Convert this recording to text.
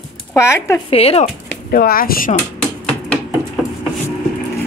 Quarta-feira, ó, eu acho.